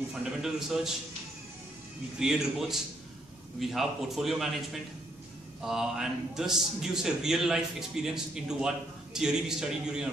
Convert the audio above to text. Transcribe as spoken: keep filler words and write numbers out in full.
Fundamental research, we create reports, we have portfolio management, uh, and this gives a real life experience into what theory we studied during our.